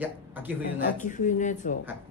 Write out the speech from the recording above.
いや、秋冬のやつ。秋冬のやつを。はい。